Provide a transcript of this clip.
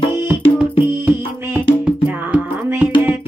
कुटी में राम।